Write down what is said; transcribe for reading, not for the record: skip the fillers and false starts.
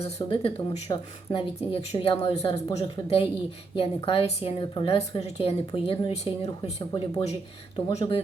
Засудити, тому що навіть якщо я маю зараз Божих людей і я не каюся, я не виправляю своє життя, я не поєднуюся і не рухаюся в волі Божій, то може би.